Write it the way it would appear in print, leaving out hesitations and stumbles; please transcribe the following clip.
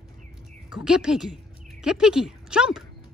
Go get Piggy. Get Piggy. Jump.